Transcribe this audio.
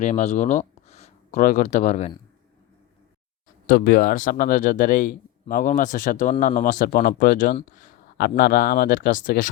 এই মাছগুলো ক্রয় করতে পারবেন। তো ভিউয়ার্স, আপনাদের যাদের এই মাগুর মাছের সাথে অন্যান্য মাছের পোনা প্রয়োজন, আপনারা আমাদের কাছ থেকে।